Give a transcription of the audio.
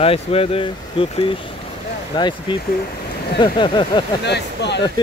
Nice weather, good fish, nice people. Nice spot.